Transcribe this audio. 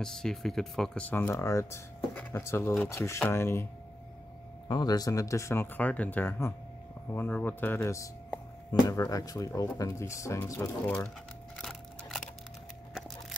Let's see if we could focus on the art. That's a little too shiny. Oh, there's an additional card in there, huh? I wonder what that is. Never actually opened these things before.